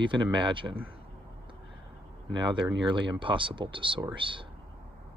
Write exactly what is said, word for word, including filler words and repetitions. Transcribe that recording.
Even imagine. Now they're nearly impossible to source.